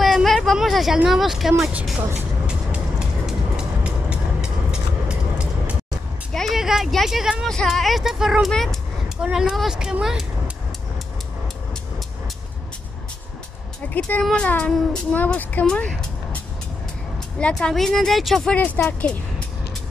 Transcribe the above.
Pueden ver, vamos hacia el nuevo esquema, chicos. Ya llegamos a este Ferromet con el nuevo esquema. Aquí tenemos el nuevo esquema. La cabina del chofer está aquí.